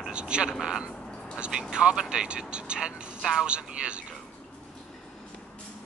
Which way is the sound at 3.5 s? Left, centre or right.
Right.